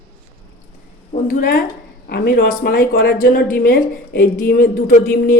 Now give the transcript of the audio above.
বন্ধুরা, আমি রসমালাই করার জন্য ডিমের দুটো ডিম নিয়ে।